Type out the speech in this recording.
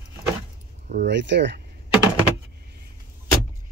Right there.